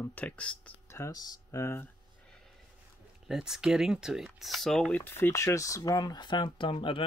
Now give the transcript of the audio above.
Text it has. Let's get into it. So it features one Phantom